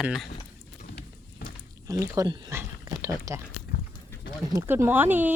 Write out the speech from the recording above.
นะ มีคนมาขอโทษจ้ะ Good morning.